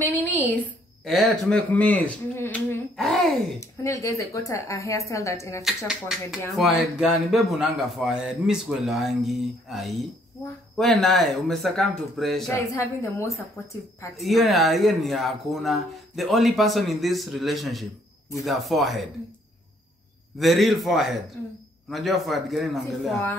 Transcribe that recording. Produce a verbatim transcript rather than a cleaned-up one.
Many miss. Eh, tumekumiss. Mhm, mhm. Hey. Finally guys, I got a, a hairstyle that ina feature forehead yangu. Forehead gani? Babe unanga forehead. Mimi sikuelewangi. Ai. Wa- We naye umesuccumb to pressure. Guys, having the most supportive partner. Hiyo ya- hiyo ni hakuna. The only person in this relationship with a forehead. The real forehead. Unajua forehead gani naongelea?